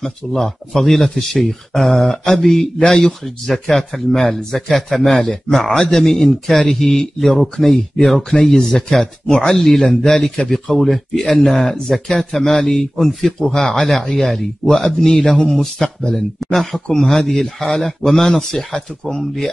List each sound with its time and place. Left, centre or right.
0.0 s speech: centre
5.2 s speech: centre
8.5 s speech: centre
13.8 s speech: centre